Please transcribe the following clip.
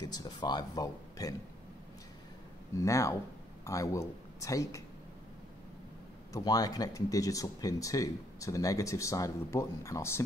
To the 5 volt pin. Now I will take the wire connecting digital pin 2 to the negative side of the button, and I'll simply